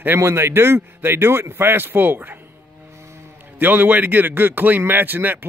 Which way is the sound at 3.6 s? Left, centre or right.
Right.